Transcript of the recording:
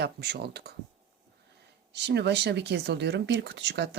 Yapmış olduk. Şimdi başına bir kez doluyorum. Bir kutucuk atla.